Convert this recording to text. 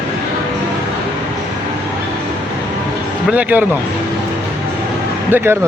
ഇവിടെ കയറുന്നോ? ഇതേ കയറുന്നോ?